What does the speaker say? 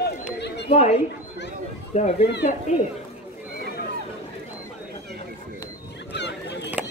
5 serving to 8.